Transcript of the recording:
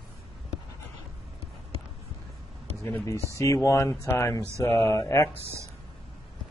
Is going to be C1 times x.